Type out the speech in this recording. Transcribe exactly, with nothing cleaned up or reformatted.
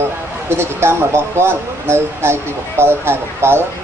ពាណិជ្ជកម្មរបស់គាត់នៅថ្ងៃទីប្រាំពីរខែប្រាំពីរ។